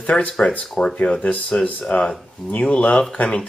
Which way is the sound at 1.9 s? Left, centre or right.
Left.